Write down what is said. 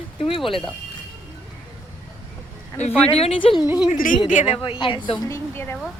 তুমি বলে দাও। আমি ভিডিও নিচে লিংক লিংক দিয়ে দেবো। একদম। লিংক দিয়ে দেবো।